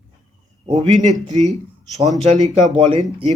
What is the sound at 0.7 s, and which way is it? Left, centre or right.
Speech, right.